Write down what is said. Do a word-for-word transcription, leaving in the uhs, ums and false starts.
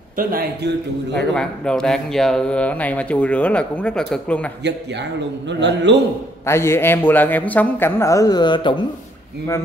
Tới nay chưa chùi rửa. Đây các bạn, đồ đạc giờ cái này mà chùi rửa là cũng rất là cực luôn nè. Vất vả luôn, nó lên luôn. Tại vì em một lần em cũng sống cảnh ở trũng. Ừ. Nên.